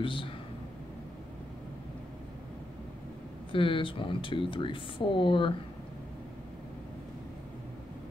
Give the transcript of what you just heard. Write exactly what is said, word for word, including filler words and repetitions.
This one, two, three, four.